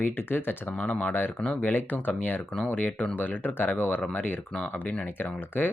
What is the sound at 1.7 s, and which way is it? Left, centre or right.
Speech, left.